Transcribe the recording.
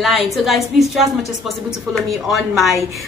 So guys, please try as much as possible to follow me on my